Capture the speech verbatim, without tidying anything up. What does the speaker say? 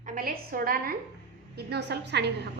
ಆಮೇಲೆ ಸೋಡಾನ ಇದನ್ನ ಸ್ವಲ್ಪ ಸಾಣಿಗೆ ಹಾಕೋ.